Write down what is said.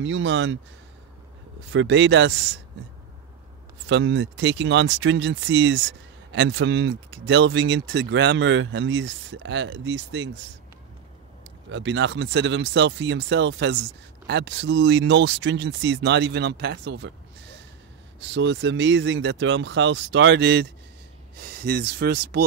Human forbade us from taking on stringencies and from delving into grammar and these things. Rabbi Nachman said of himself, he himself has absolutely no stringencies, not even on Passover. So it's amazing that the Ramchal started his first book.